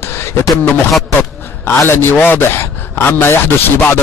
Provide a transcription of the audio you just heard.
يتم مخطط علني واضح عما يحدث في بعض.